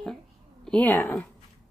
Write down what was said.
Yeah.